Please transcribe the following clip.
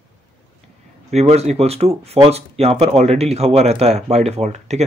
Reverse equals to false यहाँ पर already लिखा हुआ रहता है बाय डिफ़ॉल्ट, ठीक है।